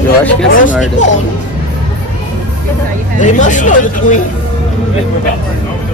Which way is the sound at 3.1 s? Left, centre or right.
Left.